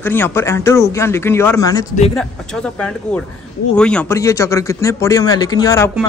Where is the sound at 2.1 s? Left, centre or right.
Centre.